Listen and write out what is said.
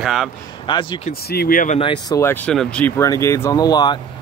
Have. As you can see, we have a nice selection of Jeep Renegades on the lot.